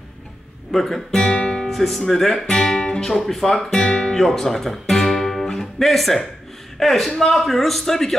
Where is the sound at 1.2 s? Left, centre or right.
Centre.